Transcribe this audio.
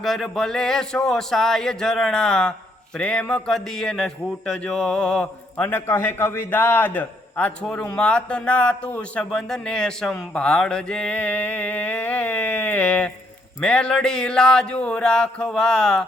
ગર ભલે શોષાય ઝરણા, પ્રેમ કદીએ ન ખૂટજો. અને કહે કવિ દાદ, આ છોરું માતના તું સંબંધને સંભાળજે, મેલડી લાજુ રાખવા.